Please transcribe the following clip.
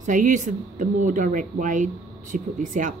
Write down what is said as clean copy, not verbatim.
So use the more direct way to put this out.